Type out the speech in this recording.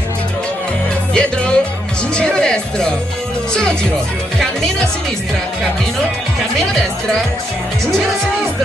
Dietro, giro destro, solo giro, cammino a sinistra, cammino, cammino a destra, giro sinistro.